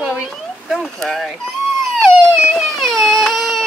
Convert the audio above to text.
Chloe, don't cry.